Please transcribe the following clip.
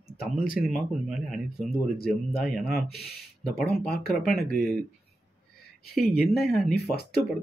தமிழ் சினிமாவுக்கு உண்மையிலே அனிருத் வந்து ஒரு ஜெம் தான். ஏன்னா இந்த படம் பார்க்குறப்ப எனக்கு என்னையா நீ ஃபஸ்ட்டு படம்.